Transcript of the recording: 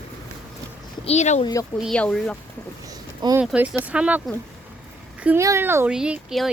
1화 올렸고 2화 올렸고. 벌써 3화군. 금요일날 올릴게요.